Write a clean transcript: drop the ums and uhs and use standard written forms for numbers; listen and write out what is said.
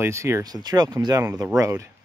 Is here, so the trail comes out onto the road.